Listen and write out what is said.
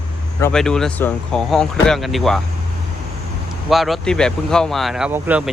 เราไปดูในส่วนของห้องเครื่องกันดีกว่า ว่ารถที่แบบเพิ่งเข้ามานะครับห้องเครื่องเป็น